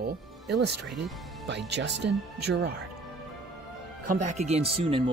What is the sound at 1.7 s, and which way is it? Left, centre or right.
Speech, right.